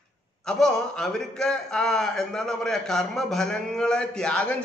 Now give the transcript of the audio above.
അപ്പോ അവർക്ക് ആ എന്താണ് പറയാ, കർമ്മഫലങ്ങളെ ത്യാഗം.